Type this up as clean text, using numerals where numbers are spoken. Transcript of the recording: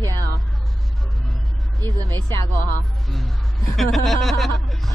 天啊，一直没下过哈。嗯。